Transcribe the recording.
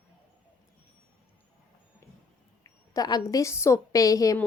तर अगदी सोपे हे.